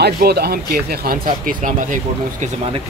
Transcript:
आज बहुत अहम केस है खान साहब के इस्लामाबाद हाई कोर्ट में, उसके ज़मानत।